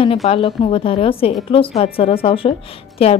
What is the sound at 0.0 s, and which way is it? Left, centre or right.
A woman's voice, left.